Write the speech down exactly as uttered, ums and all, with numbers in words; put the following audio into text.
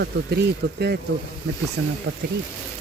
То три, то пять, тут написано по три.